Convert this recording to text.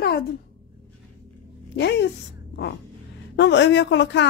E é isso, ó. Não, eu ia colocar